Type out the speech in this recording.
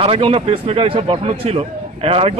তার আগে ওনার পেসমেকার এসব বসানো ছিল। আরেকবার।